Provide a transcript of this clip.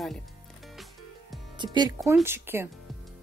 Теперь кончики.